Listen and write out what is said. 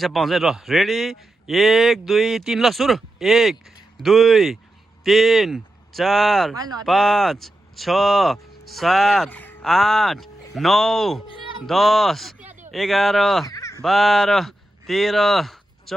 पाउँछ। ल रेडी, 1 2 3, ल सुरु। 1 2 3 4 5 6 7 8 9 10 11 12 13।